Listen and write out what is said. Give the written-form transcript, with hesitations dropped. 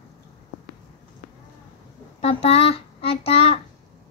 Papa, Ata.